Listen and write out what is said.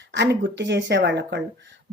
అని గుర్తు చేసేవాళ్ళు ఒకళ్ళు.